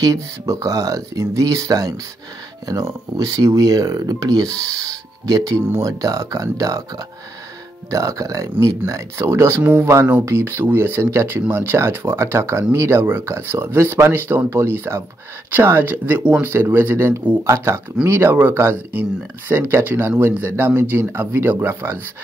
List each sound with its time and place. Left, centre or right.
0.0 s speech: right
7.9 s speech: right
9.6 s speech: right